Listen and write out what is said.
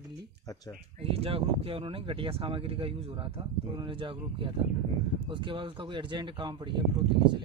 दिल्ली। अच्छा। ये जागरूक किया उन्होंने, घटिया सामग्री का यूज हो रहा था तो उन्होंने जागरूक किया था। उसके बाद उसका कोई अर्जेंट काम पड़ गया, फिर वो दिल्ली चले।